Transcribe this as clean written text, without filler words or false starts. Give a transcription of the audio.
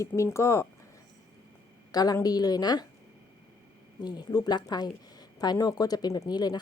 10 มิลก็ กำลังดีเลยนะ นี่รูปลักษณ์ภายนอกก็จะเป็นแบบนี้เลยนะ